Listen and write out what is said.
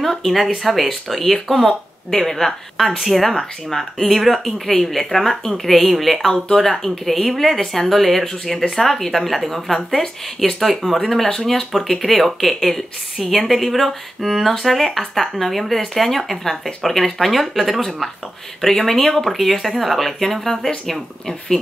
Y nadie sabe esto. Y es como, de verdad, ansiedad máxima. Libro increíble, trama increíble, autora increíble, deseando leer su siguiente saga, que yo también la tengo en francés, y estoy mordiéndome las uñas porque creo que el siguiente libro no sale hasta noviembre de este año en francés, porque en español lo tenemos en marzo. Pero yo me niego porque yo estoy haciendo la colección en francés y en fin.